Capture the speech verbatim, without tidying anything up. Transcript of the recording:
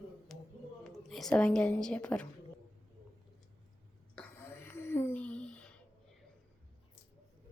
Neyse, ben gelince yaparım.